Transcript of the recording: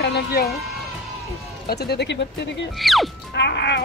I love you. Lepas tu dia lagi betul lagi.